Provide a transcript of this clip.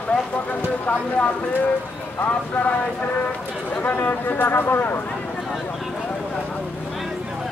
সামনে আছে, আপনারা এসে এখানে এসে দেখা করুন।